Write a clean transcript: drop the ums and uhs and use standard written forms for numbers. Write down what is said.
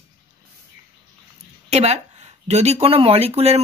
এবার যদি কোনো মলিকুলের